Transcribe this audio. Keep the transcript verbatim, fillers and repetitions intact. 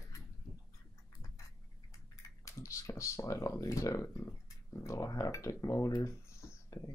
I'm just gonna slide all these out. Little haptic motor thing.